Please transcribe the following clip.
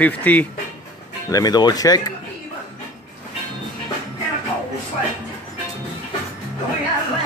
50. Let me double check.